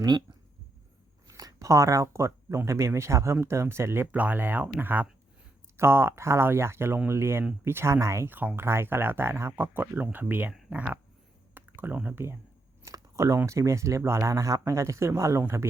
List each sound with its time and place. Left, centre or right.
0.0 s speech: right
1.4 s speech: right
4.1 s speech: right
5.7 s speech: right
8.3 s speech: right
11.5 s a sound: right
12.8 s speech: right